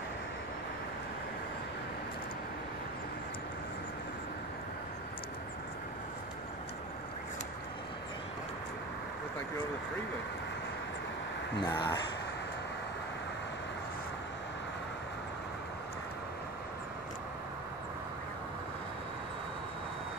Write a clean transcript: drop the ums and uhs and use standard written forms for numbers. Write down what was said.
Look like you're over the freeway. Nah.